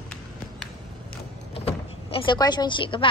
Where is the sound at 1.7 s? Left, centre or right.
Centre.